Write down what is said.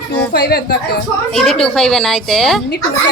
25 ఎంత అక్క? ఇది 25 ఏనా అయితే? అన్ని 25.